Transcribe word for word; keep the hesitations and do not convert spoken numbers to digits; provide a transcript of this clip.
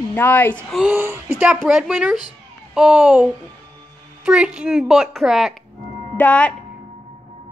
Nice. Is that Breadwinners? Oh, freaking butt crack. That.